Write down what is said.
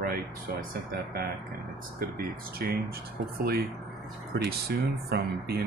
Right, so I sent that back, and it's going to be exchanged hopefully pretty soon from B&W.